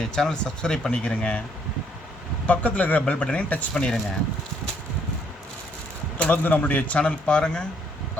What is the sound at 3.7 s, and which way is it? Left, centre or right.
Speech, centre.